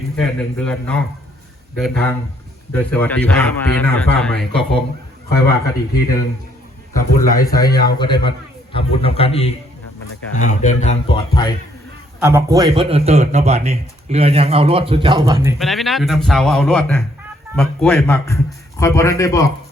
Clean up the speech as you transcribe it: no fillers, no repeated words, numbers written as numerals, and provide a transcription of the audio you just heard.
แค่1 เดือนเนาะ เดินทางโดยสวัสดิภาพปีหน้าฟ้าใหม่ก็คงค่อยว่ากันอีกทีหนึ่ง ทำบุญหลายสายยาวก็ได้มาทำบุญนำกันอีก ครับบรรยากาศ อ้าวเดินทางปลอดภัย เอามากล้วยเบิดเออเติร์ดเนาะบัดนี้เรือยังเอารถสุเจ้าบัดนี้ ไปไหนพี่นัท อยู่น้ำเสาเอารถนะ มากล้วยมักคอยพอท่านได้บอก